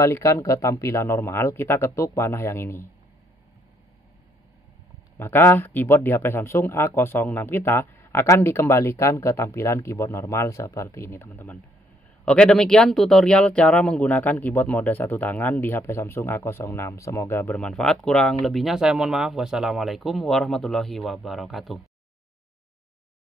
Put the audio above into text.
Kembalikan ke tampilan normal, kita ketuk panah yang ini. Maka keyboard di HP Samsung A06 kita akan dikembalikan ke tampilan keyboard normal seperti ini, teman-teman. Oke, demikian tutorial cara menggunakan keyboard mode satu tangan di HP Samsung A06. Semoga bermanfaat. Kurang lebihnya saya mohon maaf. Wassalamualaikum warahmatullahi wabarakatuh.